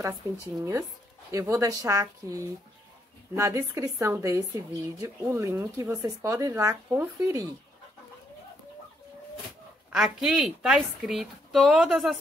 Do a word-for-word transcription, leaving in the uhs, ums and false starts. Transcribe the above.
As pintinhas. Eu vou deixar aqui na descrição desse vídeo o link, vocês podem ir lá conferir. Aqui tá escrito todas as